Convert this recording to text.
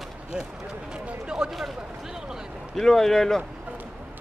네. 우리 어디 가는 거야? 일로 와, 일로 와, 일로 와.